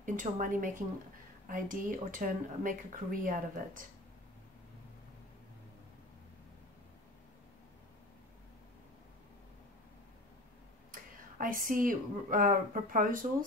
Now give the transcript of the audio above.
into a money-making idea or make a career out of it. I see proposals.